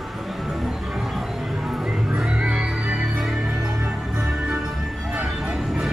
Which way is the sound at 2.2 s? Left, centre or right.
Centre.